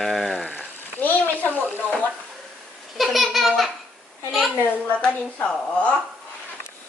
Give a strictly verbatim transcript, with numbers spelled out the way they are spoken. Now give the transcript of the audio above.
นี่มีสมุดโน้ต มีสมุดโน้ตให้เล่มหนึ่งแล้วก็ดินสอ